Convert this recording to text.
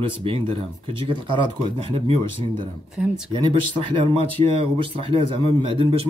ولا 70 درهم، كتجي كتلقى رادكو عندنا حنا ب 120 درهم. فهمت. يعني باش تشرح لها ال matière وباش تشرح لها زعما المعدن باش.